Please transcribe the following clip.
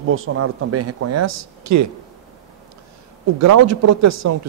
Bolsonaro também reconhece que o grau de proteção que